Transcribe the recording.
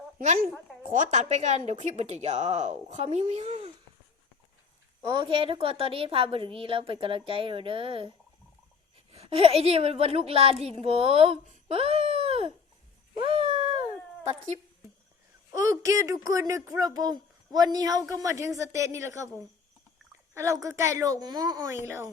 งั้นขอตัดไปกัน เดี๋ยวคลิปมันจะยาวคอมีไหมอ่ะ โอเค ทุกคนตอนนี้พามาถึงนี้แล้วเป็นกำลังใจหน่อยเด้อ ไอ้นี่มันบรรลุกลานหินผมว้า ว้า ตัดคลิป โอเคทุกคนนะครับผม วันนี้เราก็มาถึง stage นี้แล้วครับผม แล้วเราก็ใกล้โลกหม้ออ่อยแล้ว